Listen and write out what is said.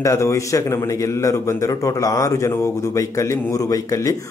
ಅದು ವೈಶಾಖನ ಮನೆಗೆ ಎಲ್ಲರೂ ಬಂದರು. ಟೋಟಲ್ 6 ಜನ ಹೋಗುದು ಬೈಕಲ್ಲಿ, 3 ಬೈಕಲ್ಲಿ.